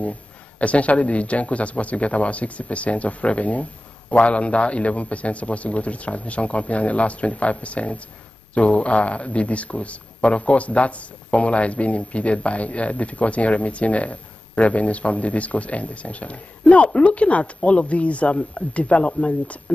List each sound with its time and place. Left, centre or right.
0.6 s a man's voice: left